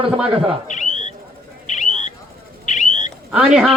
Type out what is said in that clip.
मागे सरा. आणि हा.